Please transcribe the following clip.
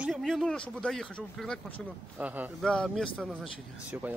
Мне нужно, чтобы доехать, чтобы пригнать машину до места назначения. Все понятно.